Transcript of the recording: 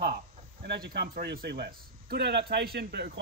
Part. And as you come through, you'll see less. Good adaptation, but